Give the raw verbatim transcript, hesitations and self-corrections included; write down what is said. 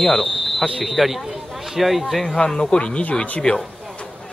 ヤード、ハッシュ左、試合前半残りにじゅういちびょう。